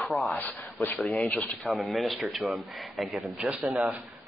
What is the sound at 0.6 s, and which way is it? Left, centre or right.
Speech, left.